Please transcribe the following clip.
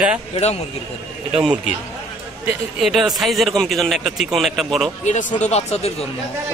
এটাও মুরগির খাদ্য। এটাও মুরগির। এটা সাইজ এরকম কি জন্য, একটা চিকন একটা বড়? এটা ছোট বাচ্চাদের জন্য।